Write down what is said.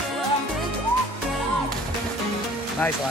Nice one.